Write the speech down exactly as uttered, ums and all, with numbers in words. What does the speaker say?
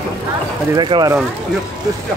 Allí se acabaron.